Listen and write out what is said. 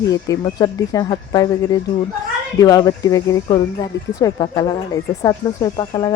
येते. मग चटदिशा हातपाय वगैरे धुवून दिवाबत्ती वगैरे करून झाली की स्वयंपाकाला घालायचं. 7ला स्वयंपाकाला.